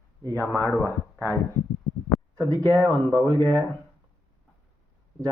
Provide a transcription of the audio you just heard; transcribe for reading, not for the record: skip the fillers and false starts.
ಈಗ ಮಾಡುವ ಕಾಯಿ. ಸದ್ಯಕ್ಕೆ ಒಂದು ಬೌಲ್ಗೆ.